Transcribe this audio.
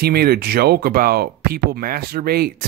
He made a joke about people masturbate.